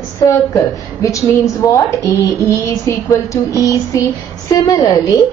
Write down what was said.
Circle, which means what? AE is equal to EC. Similarly,